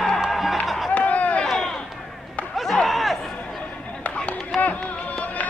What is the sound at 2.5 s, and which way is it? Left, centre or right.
Chop, centre.